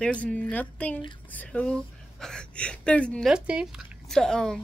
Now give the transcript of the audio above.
There's nothing to.